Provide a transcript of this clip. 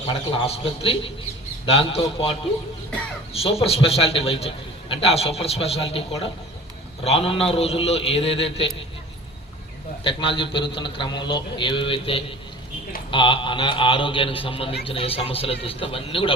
పడకల ఆసుపత్రి, దాంతోపాటు సూపర్ స్పెషాలిటీ వైద్యం. అంటే ఆ సూపర్ స్పెషాలిటీ కూడా రానున్న రోజుల్లో ఏదేదైతే టెక్నాలజీ పెరుగుతున్న క్రమంలో ఏవేవైతే ఆరోగ్యానికి సంబంధించిన ఏ సమస్యలు చూస్తే అవన్నీ కూడా.